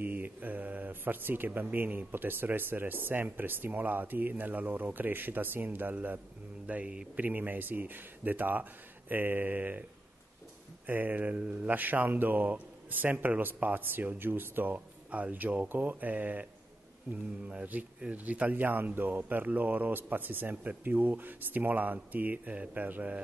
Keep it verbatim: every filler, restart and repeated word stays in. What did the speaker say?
Eh, far sì che i bambini potessero essere sempre stimolati nella loro crescita sin dal, dai primi mesi d'età, eh, eh, lasciando sempre lo spazio giusto al gioco e mh, ritagliando per loro spazi sempre più stimolanti eh, per.